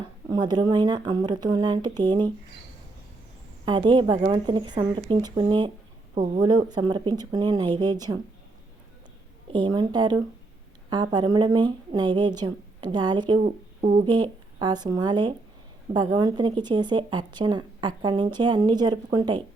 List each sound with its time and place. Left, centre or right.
0.3 s a woman's voice: centre
3.7 s a woman's voice: centre
9.5 s a woman's voice: centre